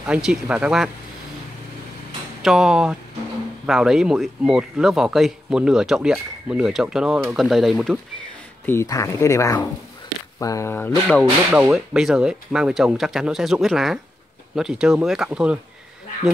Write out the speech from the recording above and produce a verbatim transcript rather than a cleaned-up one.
Anh chị và các bạn cho vào đấy một, một lớp vỏ cây, một nửa chậu điện, một nửa chậu cho nó gần đầy đầy một chút, thì thả cái cây này vào. Và lúc đầu lúc đầu ấy, bây giờ ấy mang về trồng chắc chắn nó sẽ rụng hết lá, nó chỉ trơ mỗi cái cọng thôi. Nhưng